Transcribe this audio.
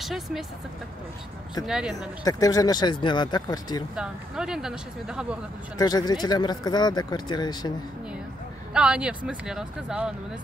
6 месяцев так точно. Потому что у меня аренда на 6 Так ти вже на 6 зняла, да, квартиру? Да. Ну, аренда на 6 месяцев, договор заключен. Ти вже зрителям розказала, де квартира, ще ні? Не. А, не, в смысле, рассказала, но вони.